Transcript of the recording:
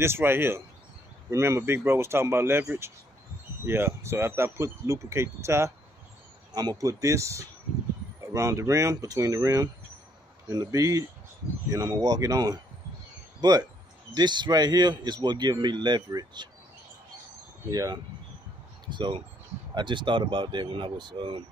This right here. Remember Big Bro was talking about leverage? Yeah, so after I lubricate the tie, I'm gonna put this around the rim, between the rim and the bead, and I'm gonna walk it on. But this right here is what gives me leverage. Yeah, so I just thought about that when I was